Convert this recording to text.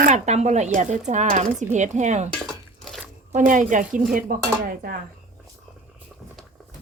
บ้านตำบ่ละเอียดเด้อจ้า มันสิเผ็ดแห้ง พ่อใหญ่จะกินเผ็ดบ่ค่อยได้จ้า